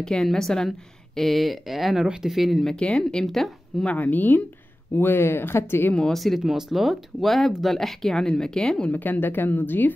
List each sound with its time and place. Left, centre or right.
0.0 s speech: centre
2.6 s speech: centre
3.8 s speech: left
4.9 s speech: left
6.1 s speech: centre
8.9 s speech: left